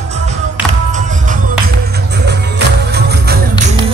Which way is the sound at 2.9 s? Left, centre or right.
Right.